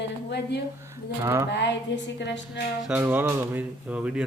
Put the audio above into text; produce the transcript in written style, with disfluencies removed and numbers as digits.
હુવા દ્યો. હા. બાય, જય શ્રી કૃષ્ણ. સારું, હાલો તો ભાઈ, વીડિયો.